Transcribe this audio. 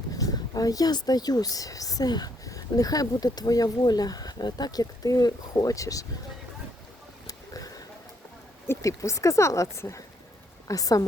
Я здаюсь, все, нехай буде твоя воля, так як ти хочеш. І типу сказала це. А сама.